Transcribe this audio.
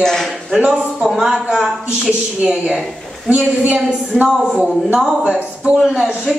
Los pomaga i się śmieje. Niech więc znowu nowe, wspólne życie.